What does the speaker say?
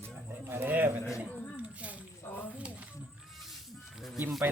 มาเด้อ บัดนี้ จิ้มไป